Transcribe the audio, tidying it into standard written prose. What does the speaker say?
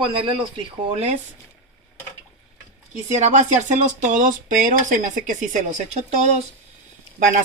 Ponerle los frijoles. Quisiera vaciárselos todos, pero se me hace que si se los echo todos, van a